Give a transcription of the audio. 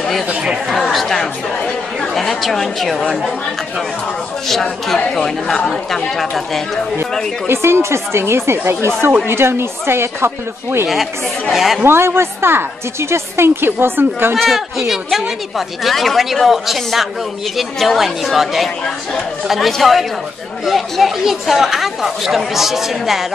The other club closed down. Then I joined you and I thought, shall I keep going? And I'm damn glad I did. Very good. It's interesting, isn't it, that you thought you'd only stay a couple of weeks? Yeah. Why was that? Did you just think it wasn't going to appeal to you? You didn't know anybody, did you? When you walked in that room, you didn't know anybody. And you thought, I thought I was going to be sitting there.